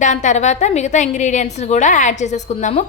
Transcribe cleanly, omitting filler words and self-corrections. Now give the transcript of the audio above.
దాని తర్వాత మిగతా ఇంగ్రీడియంట్స్ని కూడా యాడ్ చేసేసుకుందాము.